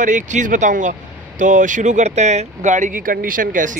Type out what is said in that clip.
एक चीज़ बताऊंगा। तो शुरू करते हैं, गाड़ी की कंडीशन कैसी।